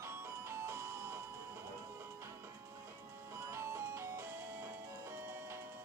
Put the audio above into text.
(no speech)